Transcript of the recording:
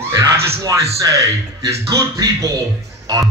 And I just want to say, there's good people on